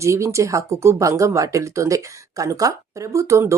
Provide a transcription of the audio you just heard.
జీవించే హక్కుకు భంగం వాటిల్లుతుంది. కనుక ప్రభుత్వం.